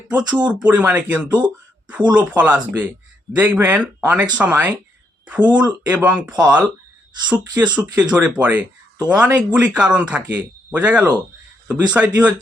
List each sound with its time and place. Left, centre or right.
0.1 s speech: centre